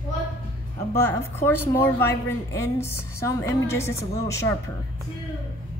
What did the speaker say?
But of course more vibrant. In some images it's a little sharper.